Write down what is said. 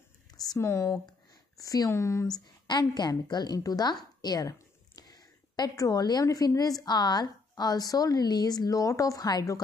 Smoke, fumes and chemical into the air. Petroleum refineries are also release lot of hydrocarbons.